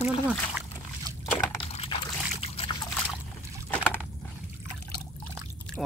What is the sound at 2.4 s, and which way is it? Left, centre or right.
Trickle, left.